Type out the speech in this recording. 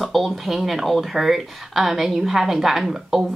Old pain and old hurt, and you haven't gotten over.